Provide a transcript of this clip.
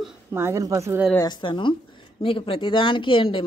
మాగిన పసుపు వేస్తాను. మీకు ప్రతిదానికి అండి.